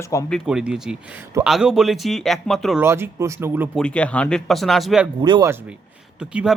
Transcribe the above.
Complete করে দিয়েছি। তো আগেও বলেছি, একমাত্র লজিক প্রশ্নগুলো পরীক্ষায় 100% আসবে আর ঘুরেও আসবে। তো কীভাবে?